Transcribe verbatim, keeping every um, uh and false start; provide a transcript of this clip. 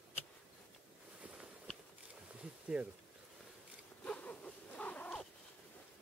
Sitten tiedottaa.